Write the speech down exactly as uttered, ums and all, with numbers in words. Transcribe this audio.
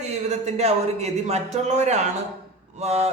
ജീവിതത്തിന്റെ ആ ഒരു ഗതി മറ്റുള്ളവരാണ്.